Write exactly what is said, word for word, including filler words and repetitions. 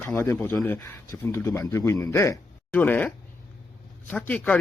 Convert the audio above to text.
강화된 버전의 제품들도 만들고 있는데, 기존에 사키까리.